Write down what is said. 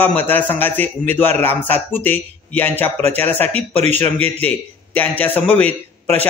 मतदारसंघाचे उमेदवार राम सातपुते यांच्या प्रचारासाठी परिश्रम घेतले. त्यांच्या समवेत.